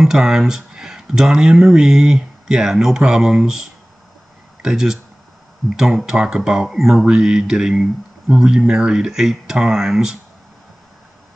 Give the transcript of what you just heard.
Sometimes. Donny and Marie, yeah, no problems. They just don't talk about Marie getting remarried 8 times.